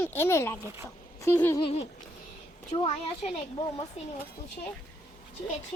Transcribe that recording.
એને લાગે તો. જો અહીંયા છે ને એક બહુ મસ્તીની વસ્તુ છે, જે છે.